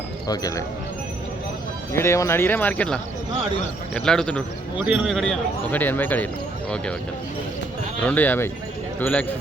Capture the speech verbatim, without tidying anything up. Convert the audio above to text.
ఓకేలే. వీడు ఏమన్నా అడిగిరే మార్కెట్లో? ఎట్లా అడుగుతుండ్రు? ఒకటి ఎనభై. ఒకటి ఎనభైకి అడిగారు. ఓకే ఓకే రెండు యాభై, టూ ల్యాక్.